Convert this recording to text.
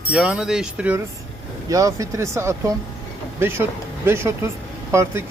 Yağını değiştiriyoruz. Yağ filtresi Atom 530.